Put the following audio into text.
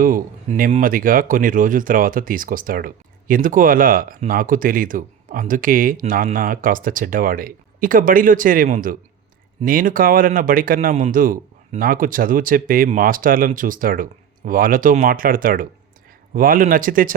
నెమ్మదిగా కొన్ని రోజుల తర్వాత తీసుకొస్తాడు. ఎందుకో అలా నాకు తెలీదు. అందుకే నాన్న కాస్త చెడ్డవాడే. ఇక బడిలో చేరే ముందు నేను కావాలన్న బడి కన్నా ముందు నాకు చదువు చెప్పే మాస్టర్లను చూస్తాడు. వాళ్ళతో మాట్లాడతాడు. వాళ్ళు నచ్చితే.